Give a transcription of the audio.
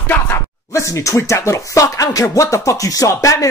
Gotham! Listen, you tweaked out little fuck, I don't care what the fuck you saw. Batman